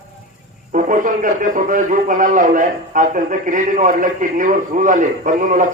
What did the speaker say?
उपोषण करते, स्वतः जीव पणाला लावलाय. आज त्यांचं क्रिएटिनिन वाढलं, किडनीवर सूज आले. बंधून.